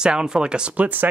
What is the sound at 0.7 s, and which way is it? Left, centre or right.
Speech, right.